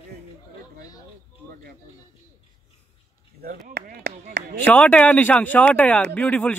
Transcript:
Shot है यार Nishank, shot है यार, ब्यूटीफुल।